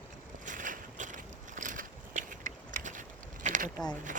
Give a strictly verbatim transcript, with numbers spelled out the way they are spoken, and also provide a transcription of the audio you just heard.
Punta tayo.